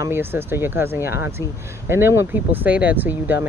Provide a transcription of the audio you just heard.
Your sister, your cousin, your auntie. And then when people say that to you, dumb.